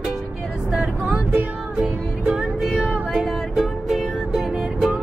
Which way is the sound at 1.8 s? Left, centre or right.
Centre.